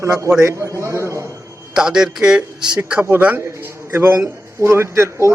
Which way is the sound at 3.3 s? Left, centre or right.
Right.